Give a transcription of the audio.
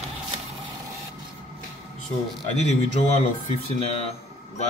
So I did a withdrawal of 50 naira.